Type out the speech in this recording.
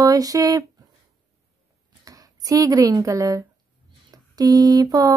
Sheep, sea green color. T for